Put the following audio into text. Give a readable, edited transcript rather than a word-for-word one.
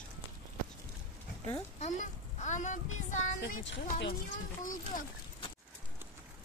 Hı? Ama biz Ahmet kamyon bulduk.